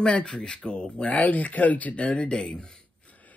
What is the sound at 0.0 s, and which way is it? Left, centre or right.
Speech, centre.